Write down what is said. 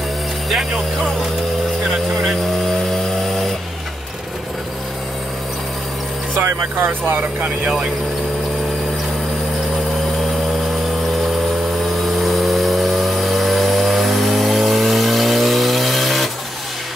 Daniel Kuhn is gonna tune it. Sorry, my car is loud, I'm kind of yelling.